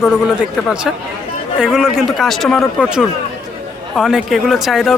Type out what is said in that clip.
গরুগুলো দেখতে পাচ্ছেন, এগুলোর কিন্তু কাস্টমারও প্রচুর, অনেক, এগুলো চাহিদাও।